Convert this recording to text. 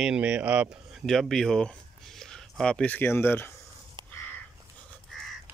में आप जब भी हो, आप इसके अंदर।